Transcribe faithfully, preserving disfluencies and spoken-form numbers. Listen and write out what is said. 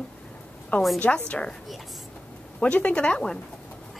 Oh, and Jester. Yes. What'd you think of that one?